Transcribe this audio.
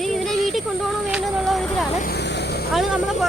ഇതിനെ വീട്ടിൽ കൊണ്ടുപോകണോ വേണ്ടോ എന്നുള്ള ഒരു ഇതിലാണ്. ആള് നമ്മളെ.